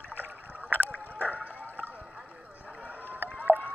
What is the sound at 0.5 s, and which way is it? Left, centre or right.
Rowboat, right.